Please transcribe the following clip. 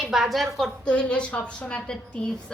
বাজার করতে হইলে সবসময় একটা টিপস।